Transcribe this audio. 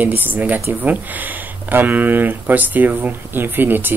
Then this is negative, positive infinity.